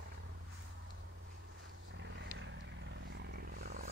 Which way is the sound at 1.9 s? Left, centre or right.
Right.